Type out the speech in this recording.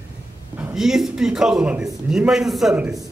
ESP カードなんです。2枚ずつあるんです。